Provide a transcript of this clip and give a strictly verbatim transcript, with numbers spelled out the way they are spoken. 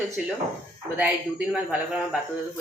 ছিল বোধহয় এই দু তিন মাস ভালো করে আমার বাথরুম।